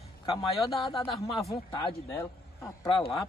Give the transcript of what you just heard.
Com a maior da má vontade dela. Ah, pra lá.